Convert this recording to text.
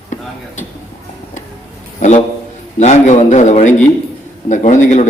Hello, நாங்கள் வந்து அதை வழங்கி அந்த குழந்தைங்களுடைய.